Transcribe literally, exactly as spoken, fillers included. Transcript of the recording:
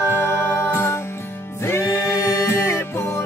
Zipu.